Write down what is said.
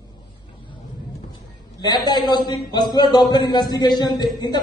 Lab diagnostic, vascular Doppler investigation in the